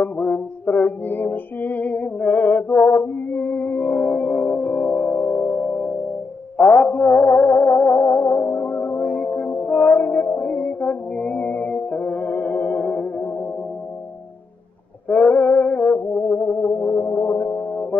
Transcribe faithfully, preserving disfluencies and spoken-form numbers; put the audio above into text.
Pământ străin și nedorit, a Domnului cântări neprihănite, pe un